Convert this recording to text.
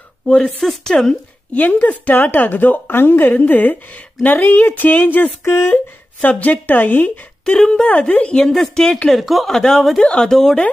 ஒரு சிஸ்டம் எங்க ஸ்டார்ட் ஆகுதோ அங்கிருந்து நிறைய சேஞ்சஸ்க்கு சப்ஜெக்ட் ஆகி திரும்ப அது எந்த ஸ்டேட்ல இருக்கோ, அதாவது அதோட.